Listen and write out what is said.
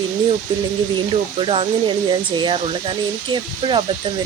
പിന്നെയും ഉപ്പില്ലെങ്കിൽ വീണ്ടും ഉപ്പിടും. അങ്ങനെയാണ് ഞാൻ ചെയ്യാറുള്ളത്. കാരണം എനിക്ക് എപ്പോഴും അബദ്ധം.